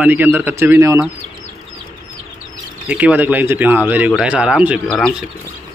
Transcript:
पानी के अंदर कच्चे भी नहीं होना। एक के बाद एक लाइन से पियो। हाँ वेरी गुड, ऐसा आराम से पियो, आराम से पियो।